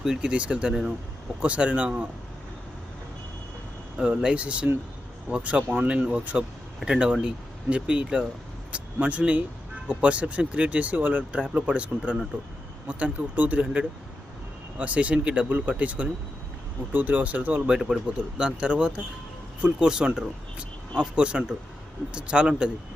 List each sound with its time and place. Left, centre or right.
0.0 s speech: centre
3.9 s speech: centre
17.7 s speech: centre
18.3 s speech: centre